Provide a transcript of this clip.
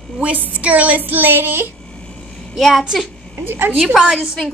Whiskerless lady. Yeah, you probably just think